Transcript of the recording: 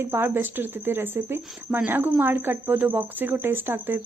ಭಾಳ ಬೆಸ್ಟ್ ಇರ್ತೈತಿ ರೆಸಿಪಿ. ಮನ್ಯಾಗೂ ಮಾಡಿ ಕಟ್ಬೋದು, ಬಾಕ್ಸಿಗೂ ಟೇಸ್ಟ್ ಆಗ್ತೈತಿ.